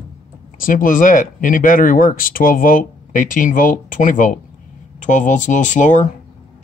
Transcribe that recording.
Simple as that. Any battery works. 12 volt, 18 volt, 20 volt. 12 volts a little slower.